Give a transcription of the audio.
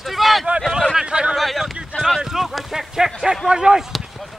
Check, check, check, right, right.